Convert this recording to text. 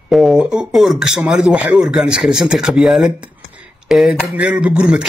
Oo Soomaalidu waxay u organise garaysantahay qabyaalad ee dad meel walba gurmadka.